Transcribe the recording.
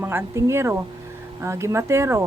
Mga antingero, gimatero.